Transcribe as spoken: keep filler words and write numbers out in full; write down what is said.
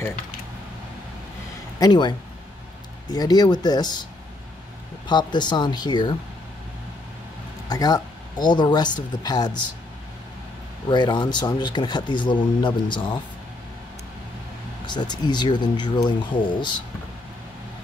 Okay. Anyway, the idea with this, we'll pop this on here. I got all the rest of the pads right on, so I'm just gonna cut these little nubbins off, 'cause that's easier than drilling holes.